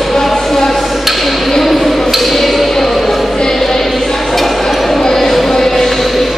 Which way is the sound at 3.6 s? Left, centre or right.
Centre.